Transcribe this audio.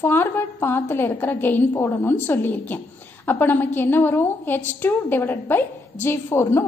Forward பாத்தில் இருக்கிற gain போடணும்னு சொல்லியிருக்கேன். அப்போ நமக்கு என்ன வரும்? H2 divided by G4னு.